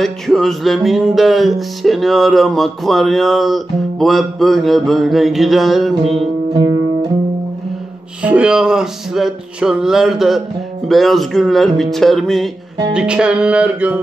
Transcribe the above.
Özleminde seni aramak var ya, bu hep böyle böyle gider mi? Suya hasret çöllerde beyaz güller biter mi? Dikenler.